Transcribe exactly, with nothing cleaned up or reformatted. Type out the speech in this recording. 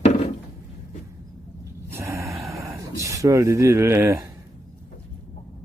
자, 칠월 일일.